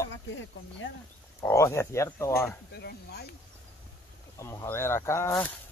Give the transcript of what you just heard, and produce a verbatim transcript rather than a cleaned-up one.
Que se comiera. Oh, sí es cierto, va. Pero no hay. Vamos a ver acá.